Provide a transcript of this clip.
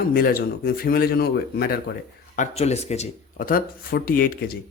মেলের জন্য, কিন্তু ফিমেলের জন্য ম্যাটার করে 48 কেজি, অর্থাৎ 48 কেজি।